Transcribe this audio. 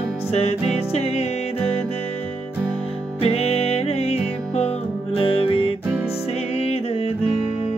சதி செய்தது, பேழை போல விதி செய்தது.